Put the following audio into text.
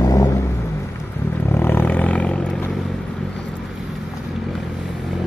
(no speech)